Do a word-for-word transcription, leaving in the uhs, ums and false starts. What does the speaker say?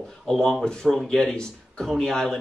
Along with Ferlinghetti's Coney Island.